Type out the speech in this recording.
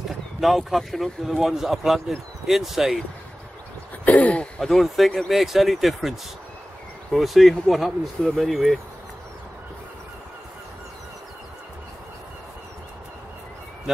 Now catching up to the ones that I planted inside. So I don't think it makes any difference. But we'll see what happens to them anyway.